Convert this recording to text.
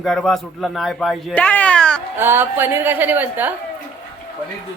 गरबा सुटला नाही पाहिजे. टाळ्या. पनीर कशाने बनतं? पनीर.